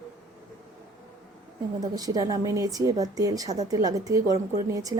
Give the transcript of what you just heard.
এবার দেখো শিরা নামিয়ে নিয়েছি। এবার তেল, সাদা তেল আগে থেকে গরম করে নিয়েছিলাম।